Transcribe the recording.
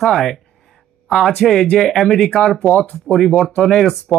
আছে যে আমেরিকার পথ পরিবর্তনের।